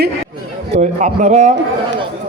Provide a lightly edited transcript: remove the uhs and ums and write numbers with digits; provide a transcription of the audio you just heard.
তো আপনারা।